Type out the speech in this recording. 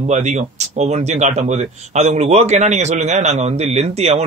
ரொம்ப அதிகம் ஒவ்வொன்றையும் காட்டும் போது. அது உங்களுக்கு ஓகேனா நீங்க சொல்லுங்க, நாங்க வந்து லென்த்தியாவும்.